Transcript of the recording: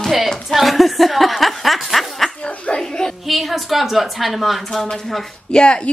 It. Tell him to stop. He has grabbed about 10 of mine. Tell him I can have. Yeah, you.